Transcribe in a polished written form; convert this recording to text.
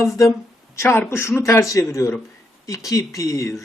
Yazdım. Çarpı şunu ters çeviriyorum. 2 pi.